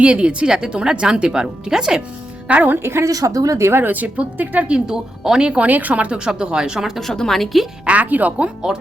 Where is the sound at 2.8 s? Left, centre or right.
Right.